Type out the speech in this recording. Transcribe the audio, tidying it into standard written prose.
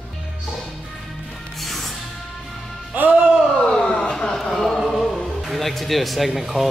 Oh! We like to do a segment called